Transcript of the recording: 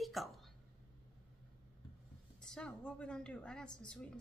Pico. So what we're gonna do, I got some sweet and